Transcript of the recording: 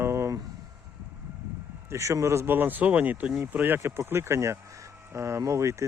Якщо ми розбалансовані, то ні про яке покликання мови йти.